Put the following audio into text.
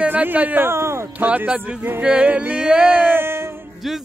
लेना चाहिए था जिसके लिए। जिस।